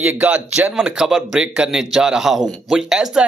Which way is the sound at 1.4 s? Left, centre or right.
Right.